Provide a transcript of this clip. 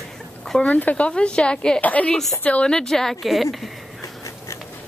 Corbin took off his jacket and he's still in a jacket.